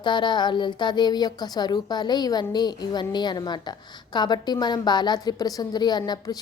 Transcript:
లలితాదేవి యొక్క స్వరూపాలే ఇవన్నీ అనమాట. కాబట్టి మనం బాలా త్రిపుర సుందరి అన్నప్పుడు.